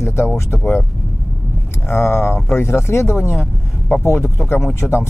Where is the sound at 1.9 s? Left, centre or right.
Left.